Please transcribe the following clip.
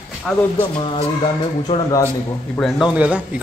అది వద్దమ్మా, అది దాని మీద కూర్చోవడం రాదు నీకు. ఇప్పుడు ఎండ ఉంది కదా.